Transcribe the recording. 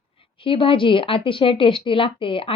ही भाजी अतिशय टेस्टी लागते.